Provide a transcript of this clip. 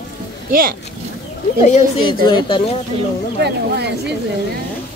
Yeah. Yiem si nzueic daaih niaa.